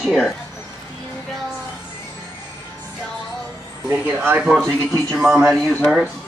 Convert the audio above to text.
Here. A computer, dog. You're going to get an iPhone so you can teach your mom how to use hers?